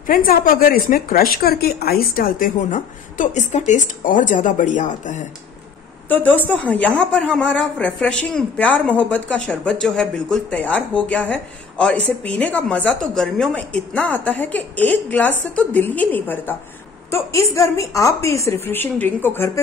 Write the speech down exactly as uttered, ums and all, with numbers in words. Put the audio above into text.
Friends, आप अगर इसमें क्रश करके आइस डालते हो ना तो इसका टेस्ट और ज्यादा बढ़िया आता है। तो दोस्तों हाँ, यहाँ पर हमारा रिफ्रेशिंग प्यार मोहब्बत का शरबत जो है बिल्कुल तैयार हो गया है और इसे पीने का मजा तो गर्मियों में इतना आता है कि एक ग्लास से तो दिल ही नहीं भरता। तो इस गर्मी आप भी इस रिफ्रेशिंग ड्रिंक को घर पे।